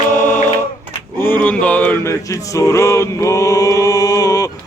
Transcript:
Uğrunda ölmek hiç sorun mu?